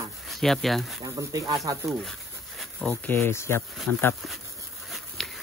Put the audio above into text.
Siap ya. Yang penting A1. Oke, siap, mantap.